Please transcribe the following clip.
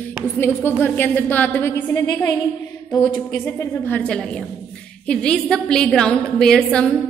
उसने उसको घर के अंदर तो आते हुए किसी ने देखा ही नहीं, तो वो चुपके से फिर से बाहर चला गया। He reached the playground where some